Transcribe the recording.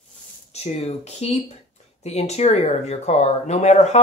to keep the interior of your car, no matter how